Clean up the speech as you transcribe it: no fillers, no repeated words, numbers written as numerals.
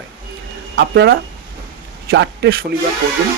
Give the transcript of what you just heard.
আপনারা 4টে শনিবার করবেন।